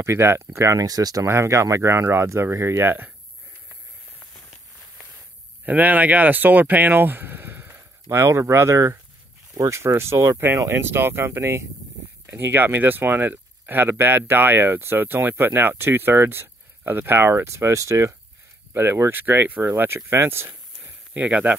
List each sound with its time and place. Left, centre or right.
0.0 s speech: right
0.8 s speech: right
1.3 s speech: right
5.7 s speech: right
10.7 s speech: right
18.7 s speech: right
20.1 s speech: right